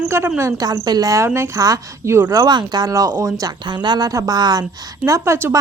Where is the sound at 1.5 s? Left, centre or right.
Right.